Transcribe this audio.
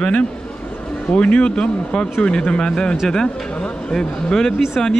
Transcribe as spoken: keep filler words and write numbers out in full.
Benim. Oynuyordum. P U B G oynuyordum ben de önceden. E, böyle bir saniye.